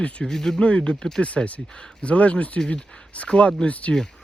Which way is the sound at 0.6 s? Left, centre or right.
Left.